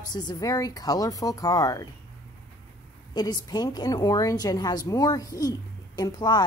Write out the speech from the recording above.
Is a very colorful card. It is pink and orange and has more heat implied.